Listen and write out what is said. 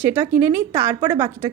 সেটা কিনে নিই, তারপরে বাকিটা।